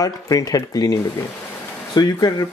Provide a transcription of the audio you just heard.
Printhead cleaning again. So you can